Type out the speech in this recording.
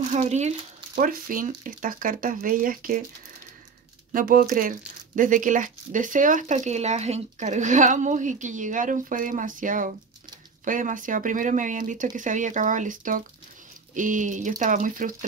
Vamos a abrir por fin estas cartas bellas que no puedo creer. Desde que las deseo hasta que las encargamos y que llegaron fue demasiado. Fue demasiado. Primero me habían dicho que se había acabado el stock y yo estaba muy frustrada.